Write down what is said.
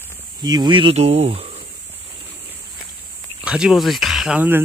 이 위로도 가지버섯이 다 나는.